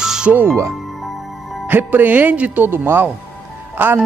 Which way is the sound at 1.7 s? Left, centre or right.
Right.